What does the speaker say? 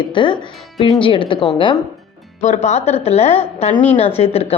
சேர்த்து பிழிஞ்சு எடுத்துக்கோங்க. இப்போ ஒரு பாத்திரத்தில் தண்ணி நான் சேர்த்துருக்கேன்.